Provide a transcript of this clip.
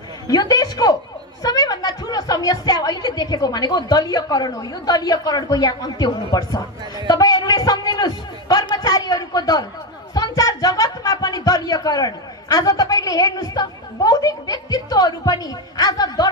यो देशको सबैभन्दा ठुलो समस्या अहिले देखेको भनेको दलीयकरण हो। यो दलीयकरणको यहाँ अन्त्य हुनुपर्छ। तपाईहरूले सम्झिनुहोस्, कर्मचारीहरूको दल, संचार जगतमा पनि दलीयकरण। आज तपाईँले हेर्नुहोस् त, बौद्धिक व्यक्तित्वहरू पनि आज।